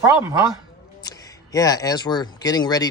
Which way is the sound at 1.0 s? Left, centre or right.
Centre.